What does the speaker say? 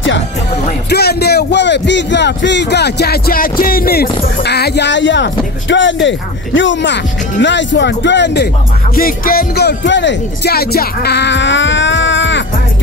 Cha. Twende wewe, piga piga, cha cha chini, ayaya, twende nyuma, nice one, twende kick and go, twende cha cha, ah.